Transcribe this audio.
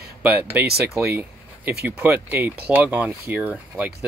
But basically, if you put a plug on here like